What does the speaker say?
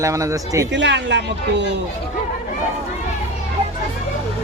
म्हणत असते. कितीला आणला मग तू?